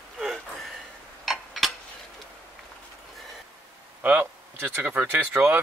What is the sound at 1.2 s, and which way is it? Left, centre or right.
Tick-tock, centre.